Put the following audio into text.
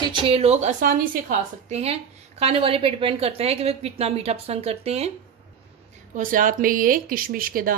6 लोग आसानी से खा सकते हैं। खाने वाले पे डिपेंड करता है कि वे कितना मीठा पसंद करते हैं। और साथ में ये किशमिश के दाने।